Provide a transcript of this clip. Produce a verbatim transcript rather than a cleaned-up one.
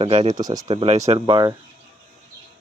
Kagaya dito sa stabilizer bar.